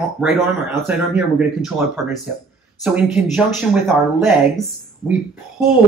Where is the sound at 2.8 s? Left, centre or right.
Centre.